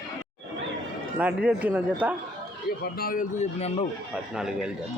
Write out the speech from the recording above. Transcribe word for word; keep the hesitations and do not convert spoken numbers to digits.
నా ఎట్లా చెప్తున్నా జత? పద్నాలుగు వేలతో చెప్పినాను. పద్నాలుగు వేలు జత.